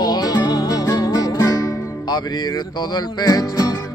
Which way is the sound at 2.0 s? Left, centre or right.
Left.